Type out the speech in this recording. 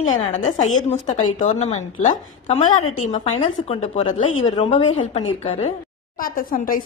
நடந்த சையத் முஸ்தக் அலி டோர்னமெண்ட்ல தமிழ்நாடு டீமை ஃபைனல்ஸுக்கு கொண்டு போறதுல இவர் ரொம்பவே ஹெல்ப் பண்ணியிருக்காரு. பார்த்த சன்ரைஸ்.